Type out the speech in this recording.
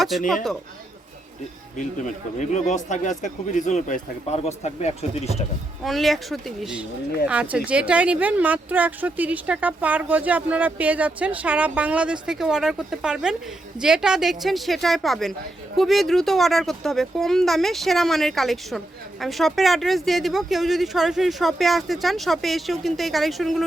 হাতে নিয়ে কত? বিল পেমেন্ট করবে। এগুলো গজ থাকবে আজকে খুবই রিজনেবল প্রাইস থাকবে, পার গজ থাকবে 130 টাকা। অনলি 130। জি, only 130। আচ্ছা, যেটাই নেবেন মাত্র 130 টাকা পার গজে আপনারা পেয়ে যাচ্ছেন। সারা বাংলাদেশ থেকে অর্ডার করতে পারবেন, যেটা দেখছেন সেটাই পাবেন। খুবই দ্রুত অর্ডার করতে হবে, কম দামে সেরা মানের কালেকশন। আমি শপের অ্যাড্রেস দিয়ে দিব, কেউ যদি সরাসরি শপে আসতে চান শপে এসেও কিন্তু এই কালেকশনগুলো।